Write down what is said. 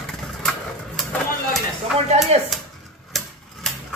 Come on, Longinus. Come on, Talius.